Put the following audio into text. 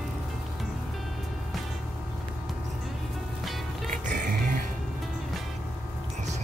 Okay.